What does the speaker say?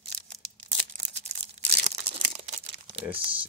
Let's